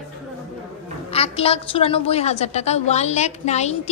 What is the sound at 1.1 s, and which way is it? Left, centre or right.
A woman's voice, centre.